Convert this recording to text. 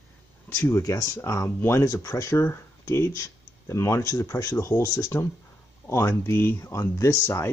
Two, I guess. One is a pressure gauge that monitors the pressure of the whole system on this side.